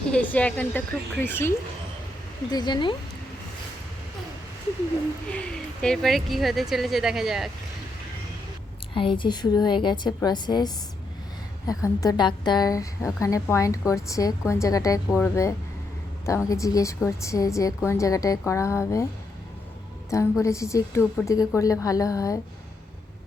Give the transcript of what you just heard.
এসে এখন তো খুব খুশি দুজনে। এরপরে কি হতে চলেছে দেখা যাক। আর এই যে শুরু হয়ে গেছে প্রসেস। এখন তো ডাক্তার ওখানে পয়েন্ট করছে কোন জায়গাটায় করবে, তো আমাকে জিজ্ঞেস করছে যে কোন জায়গাটায় করা হবে। তো আমি বলেছি যে একটু উপর দিকে করলে ভালো হয়।